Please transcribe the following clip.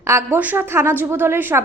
আকবরশাহ থানা যুবদলের।